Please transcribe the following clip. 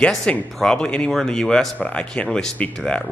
Guessing probably anywhere in the US, but I can't really speak to that.